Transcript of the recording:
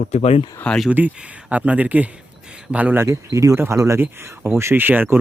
করতে পারেন। আর যদি আপনাদেরকে ভালো লাগে, ভিডিওটা ভালো লাগে, অবশ্যই শেয়ার করবেন।